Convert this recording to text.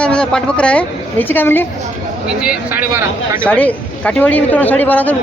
पाठबकर आहे. याची काय म्हणली? हिचे 12.5. साडे काठीवाडी मित्रांनो, 12,500.